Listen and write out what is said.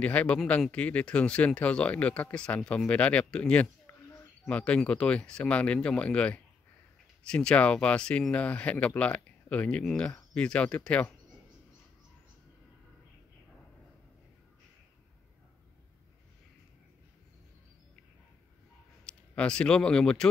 Thì hãy bấm đăng ký để thường xuyên theo dõi được các cái sản phẩm về đá đẹp tự nhiên mà kênh của tôi sẽ mang đến cho mọi người. Xin chào và xin hẹn gặp lại ở những video tiếp theo. Xin lỗi mọi người một chút.